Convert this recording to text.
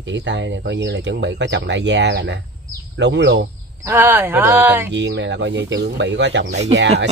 Chỉ tay này coi như là chuẩn bị có chồng đại gia rồi nè. Đúng luôn. Trời cái đường tình duyên này là coi như chuẩn bị có chồng đại gia ở.